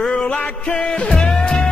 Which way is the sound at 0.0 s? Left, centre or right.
Left.